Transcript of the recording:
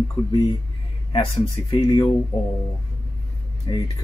Could be SMC failure, or it